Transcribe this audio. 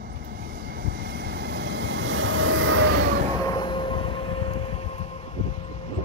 (no speech)